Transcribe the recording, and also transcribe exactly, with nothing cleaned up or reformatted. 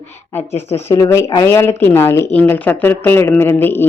அச்சிஷ்ட சிலுவை அடையாளத்தினாலே எங்கள் சத்துருக்களிடமிருந்து.